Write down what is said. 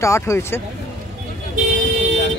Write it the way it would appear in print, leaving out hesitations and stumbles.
Start হয়েছে।